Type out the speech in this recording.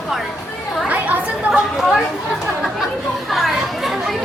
Card. Ay, asan daw ang card? Card.